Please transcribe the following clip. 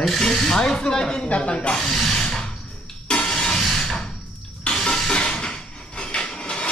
あいつがいけんかったんか。